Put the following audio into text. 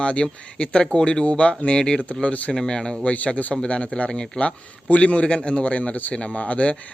ആദ്യം ഇത്ര കോടി രൂപ നേടിയെടുത്തിട്ടുള്ള ഒരു സിനിമയാണ് വൈശാഖ് സംവിധാനത്തിൽ ഇറങ്ങിയിട്ടുള്ള പുലിമുരുകൻ എന്ന് പറയുന്നൊരു സിനിമ. അത്